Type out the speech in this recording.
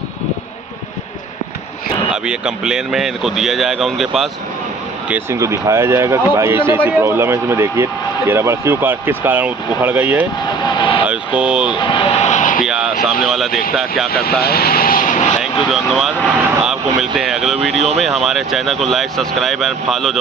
अब ये कंप्लेन में इनको दिया जाएगा, उनके पास केसिंग को दिखाया जाएगा कि भाई ऐसी ऐसी प्रॉब्लम है इसमें, देखिए ये रबड़ क्यों किस कारण उखड़ गई है, और इसको फिर सामने वाला देखता है क्या करता है। Thank you, धन्यवाद। आपको मिलते हैं अगले वीडियो में। हमारे चैनल को like, subscribe and follow.